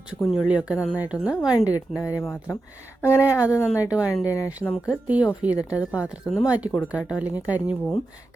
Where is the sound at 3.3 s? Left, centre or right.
Right.